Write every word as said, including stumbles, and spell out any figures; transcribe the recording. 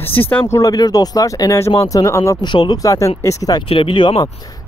Sistem kurulabilir dostlar. Enerji mantığını anlatmış olduk. Zaten eski takipçiler biliyor ama